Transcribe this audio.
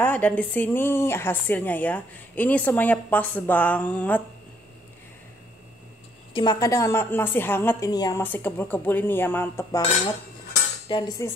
Dan di sini hasilnya ya. Ini semuanya pas banget. Dimakan dengan nasi hangat ini yang masih kebul-kebul ini ya, mantep banget. Dan di sini.